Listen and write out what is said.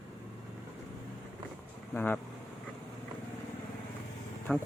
นะครับ ทั้ง